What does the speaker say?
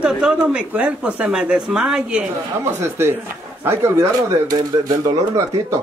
Todo mi cuerpo se me desmaye. Vamos, hay que olvidarnos del dolor un ratito.